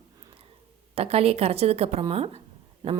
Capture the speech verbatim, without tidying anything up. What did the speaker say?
தக்காளியை கரைச்சதுக்கப்புறமா நம்ம.